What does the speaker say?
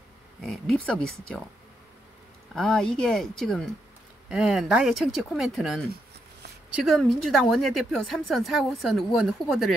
예, 립서비스죠. 아, 이게 지금 나의 정치 코멘트는 지금 민주당 원내대표 3선 4호선 의원 후보들을